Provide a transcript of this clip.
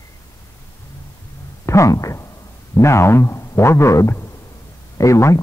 Tunk, noun or verb, a light